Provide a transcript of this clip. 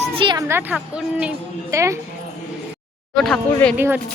এসছি আমরা ঠাকুর নিতে, তো ঠাকুর রেডি হচ্ছে।